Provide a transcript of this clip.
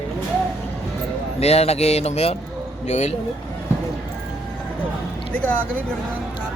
Hindi na nagiinom yun, Joel. Hindi ka, gabi meron ng.